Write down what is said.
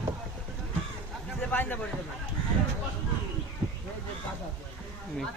আমি।